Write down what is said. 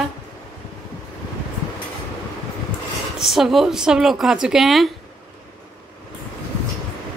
सब लोग खा चुके हैं।